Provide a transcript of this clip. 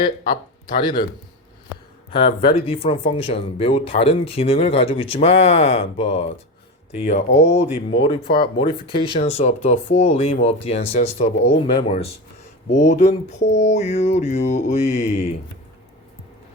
앞 다리는 have very different function, 매우 다른 기능을 가지고 있지만 but they are all the modifications of the forelimb of the ancestor of all mammals. 모든 포유류의.